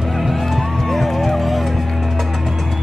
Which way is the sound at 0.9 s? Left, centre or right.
Centre.